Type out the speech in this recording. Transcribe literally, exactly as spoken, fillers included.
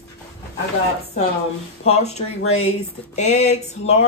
I got some poultry raised eggs, large.